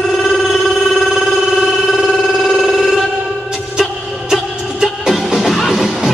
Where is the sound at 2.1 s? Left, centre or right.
Centre.